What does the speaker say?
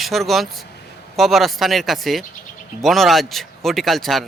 ঈশ্বরগঞ্জ কবরস্থানের কাছে বনরাজ হর্টিকালচার।